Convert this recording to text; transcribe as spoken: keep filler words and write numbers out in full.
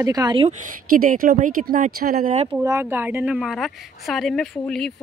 दिखा रही हूँ कि देख लो भाई कितना अच्छा लग रहा है पूरा गार्डन हमारा, सारे में फूल ही।